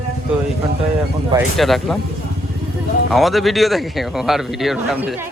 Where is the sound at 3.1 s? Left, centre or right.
Centre.